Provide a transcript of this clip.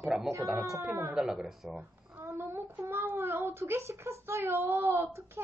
안 먹고 나는 커피만 해달라 그랬어. 아, 너무 고마워요. 두 개씩 했어요. 어떡해.